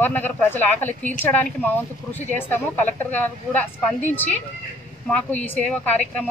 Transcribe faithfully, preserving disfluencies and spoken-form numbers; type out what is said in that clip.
నగర్ ప్రజల ఆకలి తీర్చడానికి మా వంతు కృషి చేస్తాము. కలెక్టర్ గారు కూడా స్పందించి మాకు ఈ సేవ కార్యక్రమం.